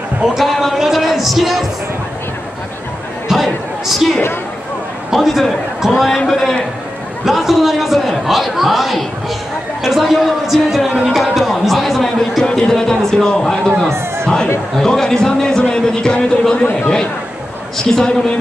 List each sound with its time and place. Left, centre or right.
0.4 s music: centre
3.3 s a sound: centre
5.1 s speech: centre
17.8 s speech: centre